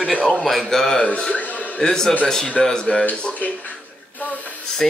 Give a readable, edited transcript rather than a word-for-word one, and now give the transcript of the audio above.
Oh my gosh. This is stuff that she does, guys. Okay.